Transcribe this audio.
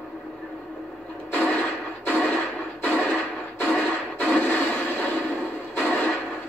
(no speech)